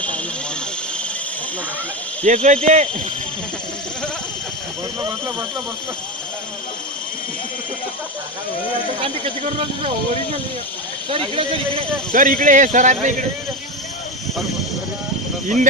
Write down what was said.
तेच होय ते. बसलं बसलं बसलं बसलं. कशी करून ओरिजिनल. सर इकडे, सर इकडे, सर इकडे, हे सर आहेत ना इकडे. इन.